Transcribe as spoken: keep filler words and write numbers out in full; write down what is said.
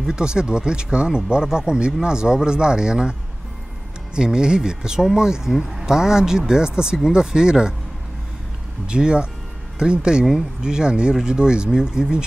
E torcedor atleticano, bora vá comigo nas obras da Arena M R V. Pessoal, uma tarde desta segunda-feira, dia trinta e um de janeiro de dois mil e vinte.